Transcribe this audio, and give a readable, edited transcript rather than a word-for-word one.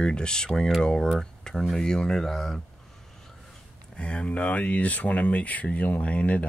You just swing it over, turn the unit on, and you just want to make sure you line it